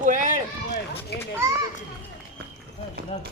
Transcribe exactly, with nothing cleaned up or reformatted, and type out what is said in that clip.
હેડ.